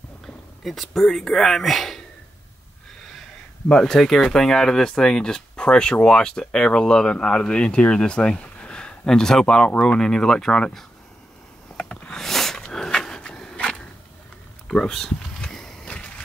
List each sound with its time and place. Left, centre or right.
0.7 s speech: centre
3.6 s speech: centre
11.7 s a sound: centre
14.7 s speech: centre